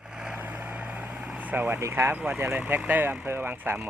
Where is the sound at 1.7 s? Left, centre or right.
Right.